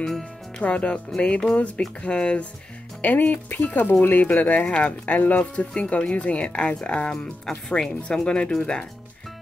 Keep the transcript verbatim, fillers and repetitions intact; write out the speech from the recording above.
Product labels, because any peekaboo label that I have, I love to think of using it as um, a frame. So I'm gonna do that.